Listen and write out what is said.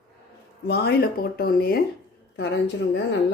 வாயில் போட்டோன்னே கரைஞ்சிருங்க. நல்லா.